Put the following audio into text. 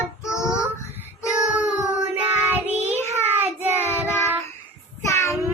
തൂനാരി Hajara.